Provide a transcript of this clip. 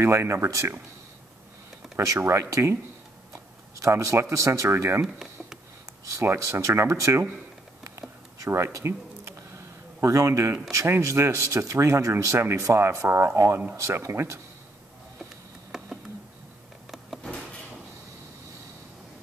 Relay number 2. Press your right key. It's time to select the sensor again. Select sensor number 2. Press your right key. We're going to change this to 375 for our on set point.